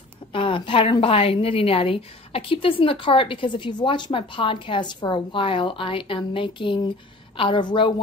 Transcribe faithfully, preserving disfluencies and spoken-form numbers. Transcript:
Uh, pattern by Knitty Natty. I keep this in the cart because if you've watched my podcast for a while, I am making out of row